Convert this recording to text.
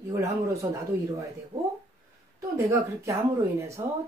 이걸 함으로써 나도 이루어야 되고 또 내가 그렇게 함으로 인해서.